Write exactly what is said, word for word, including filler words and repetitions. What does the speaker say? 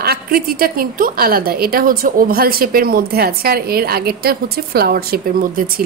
আকৃতিটা কিন্তু আলাদা। এটা হচ্ছে ওভাল শেপের মধ্যে আছে, আর এর আগেরটা হচ্ছে ফ্লাওয়ার শেপের মধ্যে ছিল।